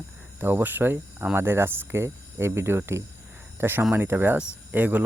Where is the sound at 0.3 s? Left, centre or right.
Right.